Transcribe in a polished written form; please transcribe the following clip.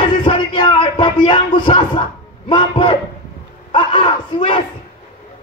Salimia babu yangu sasa, mambo siwezi.